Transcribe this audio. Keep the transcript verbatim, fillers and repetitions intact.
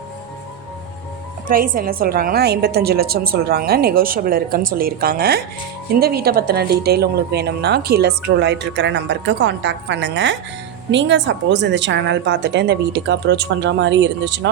Price என்ன சொல்கிறாங்கன்னா ஐம்பத்தஞ்சு லட்சம் சொல்கிறாங்க. நெகோஷியபிள் இருக்குன்னு சொல்லியிருக்காங்க. இந்த வீட்டை பற்றின டீட்டெயில் உங்களுக்கு வேணும்னா கீழே ஸ்க்ரோல் ஆகிட்டு இருக்கிற நம்பருக்கு காண்டாக்ட் பண்ணுங்கள். நீங்கள் சப்போஸ் இந்த சேனல் பார்த்துட்டு இந்த வீட்டுக்கு அப்ரோச் பண்ணுற மாதிரி இருந்துச்சுன்னா.